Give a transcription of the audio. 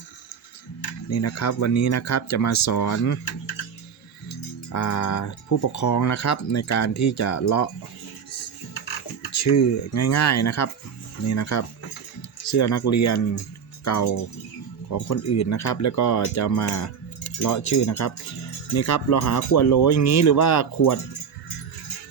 นี่นะครับวันนี้นะครับจะมาสอน ผู้ปกครองนะครับในการที่จะเลาะ ชื่อง่าย ๆนะครับ นี่นะครับ เสื้อนักเรียนเก่า ของคนอื่นนะครับ แล้วก็จะมาเลาะชื่อนะครับ นี่ครับเราหาขวดโหลอย่างนี้หรือว่าขวด